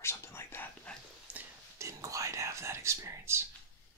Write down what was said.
Or something like that. I didn't quite have that experience.